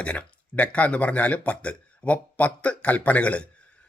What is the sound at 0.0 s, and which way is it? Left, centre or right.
Speech, left.